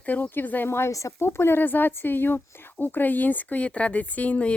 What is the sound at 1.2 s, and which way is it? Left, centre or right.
A woman's voice, left.